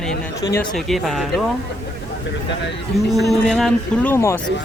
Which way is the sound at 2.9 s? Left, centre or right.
Centre.